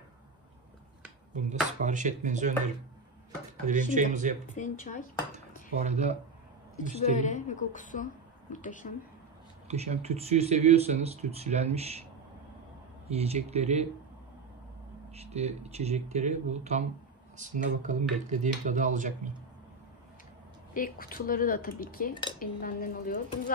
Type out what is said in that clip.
Bunu da sipariş etmenizi öneririm. Hadi benim Şimdi çayımızı yapın. Senin çay. Bu arada göstereyim. İçi böyle ve kokusu muhteşem. Muhteşem. Tütsüyü seviyorsanız tütsülenmiş yiyecekleri, işte içecekleri, bu tam aslında bakalım beklediğim tadı alacak mıyım? Ve kutuları da tabii ki beni benden alıyor. Bunu